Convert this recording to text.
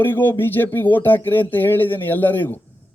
ಅವರಿಗೂ ಬಿಜೆಪಿಗೆ ಓಟ್ ಹಾಕ್ರಿ ಅಂತ ಹೇಳಿದ್ದೀನಿ ಎಲ್ಲರಿಗೂ.